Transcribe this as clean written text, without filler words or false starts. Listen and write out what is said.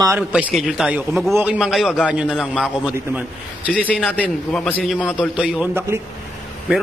Maaari magpa-schedule tayo. Kung mag-walk-in man kayo, agahan nyo na lang, ma-accommodate naman. So, isisay natin, kung mapansin niyo mga tol, toy Honda Click. Meron.